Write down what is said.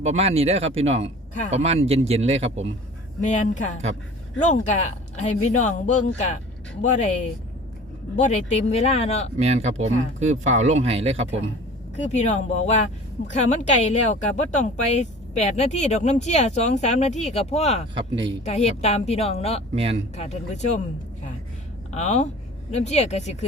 ประมาณนี้ได้อครับพี่น้อง ค่ะ ประมาณเย็นๆเลยครับผม แม่นค่ะ ครับ ลงกะให้พี่น้องเบิ่งกะบ่ได้เต็มเวลาเนาะ แมนครับผม ค่ะ คือฝ่าวลงไห้เลยครับผม คือพี่น้องบอกว่าค่ะมันไกลแล้วกะบ่ต้องไป8นาทีดอกน้ำเชี่ย2-3นาทีก็พอ ครับนี่ กะเฮ็ดตามพี่น้องเนาะ แมน ค่ะท่านผู้ชมค่ะ เอาน้ำเชี่ยก็สิขึ้น